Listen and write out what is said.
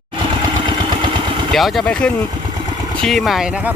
เดี๋ยวจะไปขึ้น ที่ใหม่นะครับ